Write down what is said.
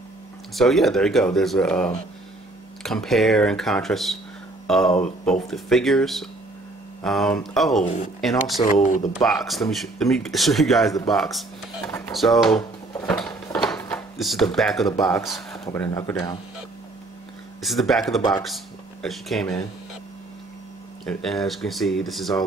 So yeah, there you go. There's a compare and contrast of both the figures. Oh, and also the box. Let me show you guys the box. So this is the back of the box. Hope I didn't knock it down. This is the back of the box as she came in. And as you can see, this is all.